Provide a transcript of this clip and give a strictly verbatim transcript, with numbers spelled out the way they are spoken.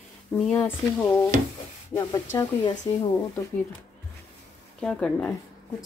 मियाँ ऐसे हो या बच्चा कोई ऐसे हो तो फिर क्या करना है, कुछ।